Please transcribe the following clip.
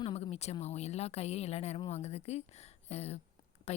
நமக்கு மிச்சமாகும். எல்லா காய்கறியும் எல்லா நேரமும் வாங்குறதுக்கு.